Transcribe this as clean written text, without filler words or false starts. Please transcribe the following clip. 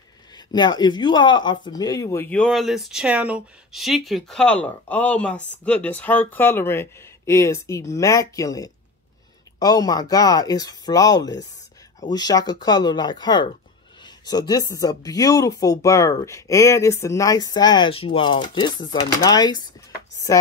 Now, if you all are familiar with Yorlis' channel, she can color. Oh my goodness, her coloring is immaculate. Oh my God, it's flawless. I wish I could color like her. So this is a beautiful bird, and it's a nice size, you all. This is a nice size.